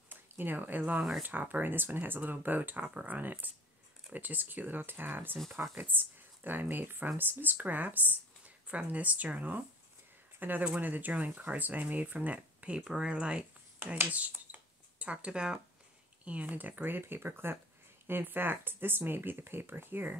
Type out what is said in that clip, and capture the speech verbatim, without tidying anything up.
you know, a longer topper, and this one has a little bow topper on it. But just cute little tabs and pockets that I made from some scraps from this journal. Another one of the journaling cards that I made from that paper I like that I just talked about, and a decorated paper clip. And in fact, this may be the paper here.